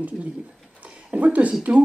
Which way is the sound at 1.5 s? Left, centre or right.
Right.